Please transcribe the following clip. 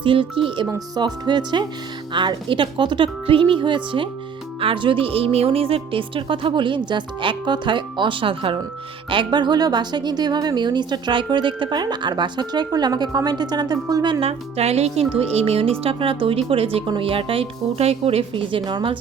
Silky এবং soft হয়েছে, আর এটা কতটা ক্রিমি হয়েছে। আর যদি এই মেয়োনিজের টেস্টের কথা বলি, জাস্ট এক কথায় অসাধারণ। একবার হলেও বাসায় কিন্তু এভাবে মেয়োনিজটা ট্রাই করে দেখতে পারেন। আর বাসায় ট্রাই করলে আমাকে কমেন্টে জানাতে ভুলবেন না। চাইলেই কিন্তু এই মেয়োনিজটা আপনারা তৈরি করে যে কোনো এয়ারটাইট কৌটায় করে ফ্রিজে নর্মাল